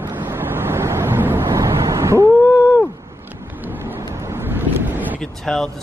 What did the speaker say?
Ooh. You could tell the